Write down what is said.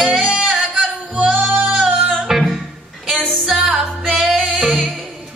Yeah, I got a warm and soft bed.